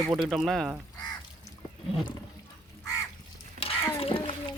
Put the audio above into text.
போட்டுக்கிட்டோம்னா.